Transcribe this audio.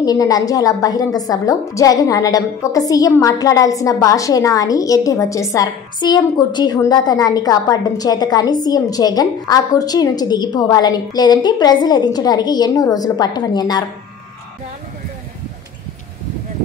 నిన్న నంద్యాల బహిరంగ సభలో జగన్ అనడం ఒక సీఎం మాట్లాడాల్సిన భాషేనా అని ఎద్దేవా చేశారు. సీఎం కుర్చీ హుందాతనాన్ని కాపాడడం చేతకాని సీఎం జగన్ ఆ కుర్చీ నుంచి దిగిపోవాలని, లేదంటే ప్రజలు ఎదించడానికి ఎన్నో రోజులు పట్టవని అన్నారు.